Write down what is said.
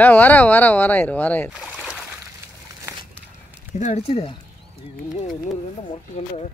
வரேன் வரேன் வரேன் இரு, வரேன் இரு. இதை அடிச்சுதே. இன்னொரு கண்டை முரட்டு கண்டை.